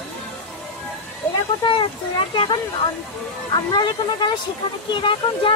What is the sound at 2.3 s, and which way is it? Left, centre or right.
Speech, left.